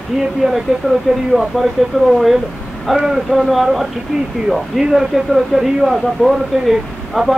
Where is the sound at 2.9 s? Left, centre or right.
Centre.